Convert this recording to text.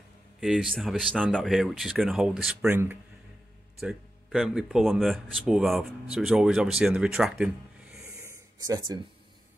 Is to have a stand out here which is going to hold the spring to permanently pull on the spool valve, so it's always obviously on the retracting setting.